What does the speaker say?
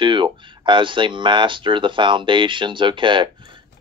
As they master the foundations, okay,